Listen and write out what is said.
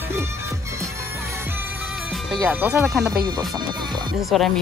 But yeah, those are the kind of baby books I'm looking for. This is what I mean.